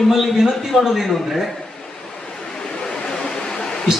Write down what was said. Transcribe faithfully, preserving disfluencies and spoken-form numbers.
ನಿಮ್ಮಲ್ಲಿ ವಿನಂತಿ ಮಾಡೋದೇನು ಅಂದ್ರೆ.